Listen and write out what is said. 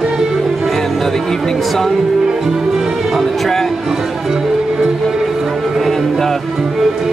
And the evening sun on the track. And